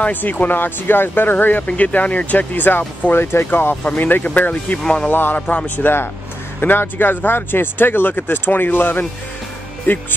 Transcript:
Nice Equinox. You guys better hurry up and get down here and check these out before they take off. I mean, they can barely keep them on the lot, I promise you that. And now that you guys have had a chance to take a look at this 2011